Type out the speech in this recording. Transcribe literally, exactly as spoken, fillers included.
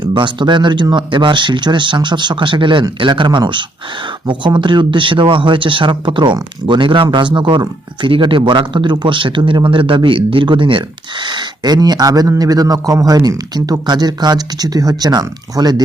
বাস্তবায়নের জন্য এবার শিলচরের সাংসদ সকাশে গেলেন এলাকার মানুষ। মুখ্যমন্ত্রীর উদ্দেশ্যে দেওয়া হয়েছে স্মারকপত্র। গণিগ্রাম রাজনগর ফেরিঘাটে বরাক নদীর উপর সেতু নির্মাণের দাবি দীর্ঘদিনের। এ নিয়ে আবেদন নিবেদনও কম হয়নি, কিন্তু কাজের কাজ কিছুতেই হচ্ছে না। ফলে।